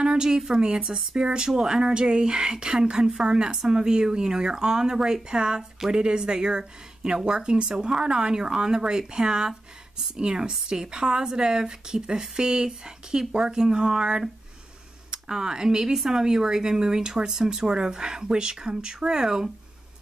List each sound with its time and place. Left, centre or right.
0.0 s a woman's voice: centre